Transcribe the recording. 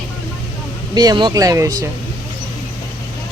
બે મોકલાવી છે.